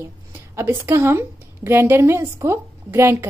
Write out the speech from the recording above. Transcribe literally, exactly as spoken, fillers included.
अब इसका हम ग्राइंडर में इसको ग्राइंड कर।